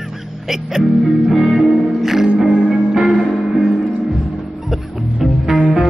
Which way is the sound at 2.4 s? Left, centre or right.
Right.